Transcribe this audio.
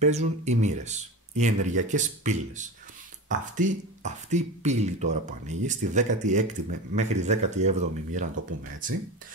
Παίζουν οι μοίρες, οι ενεργειακές πύλες. Αυτή η πύλη τώρα που ανοίγει, στη 16η μέχρι 17η μοίρα, να το πούμε έτσι,